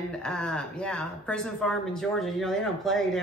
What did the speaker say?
Yeah, prison farm in Georgia, you know, they don't play.